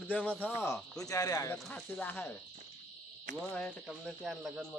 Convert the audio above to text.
મત હો. તું ચારે આવ્યો? ખાસી હે. હું હે તો કમલેશ યાર લગનમાં.